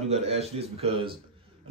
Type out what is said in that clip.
I do got to ask you this because.